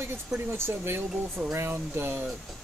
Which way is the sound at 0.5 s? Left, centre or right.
Right.